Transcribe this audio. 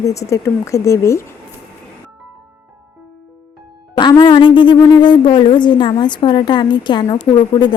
দিয়েছে তো একটু মুখে দেবেই। আমার অনেক দিদি বোনেরাই বলো যে নামাজ পড়াটা আমি কেন পুরোপুরি।